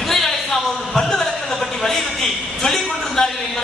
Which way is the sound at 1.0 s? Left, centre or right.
Centre.